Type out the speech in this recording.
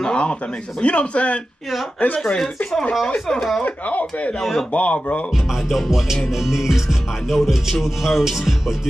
I don't know if that makes sense, but you know what I'm saying? Yeah, it's crazy. Sense. Somehow. Oh man, that was a bar, bro. I don't want enemies. I know the truth hurts, but